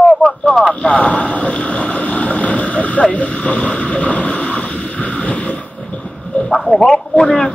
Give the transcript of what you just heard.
Motoca! É isso aí. Tá com ronco bonito.